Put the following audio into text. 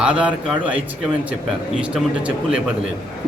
Aadhaar card ఐచ్ఛికమని చెప్పారు. నీ ఇష్టం ఉంటే చెప్పు, లేకపోతే లేదు.